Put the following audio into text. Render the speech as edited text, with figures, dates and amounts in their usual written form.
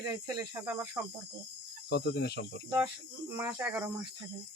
ছেলের সাথে আমার সম্পর্ক। কতদিনের সম্পর্ক? 10 মাস 11 মাস থাকে।